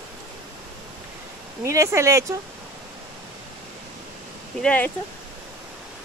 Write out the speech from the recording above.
Mire ese helecho. Mira esto.